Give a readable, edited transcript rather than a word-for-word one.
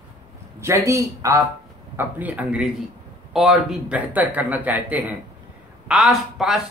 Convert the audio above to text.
यदि आप अपनी अंग्रेजी और भी बेहतर करना चाहते हैं, आसपास।